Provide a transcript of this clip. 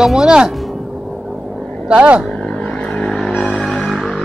Muna. Tayo.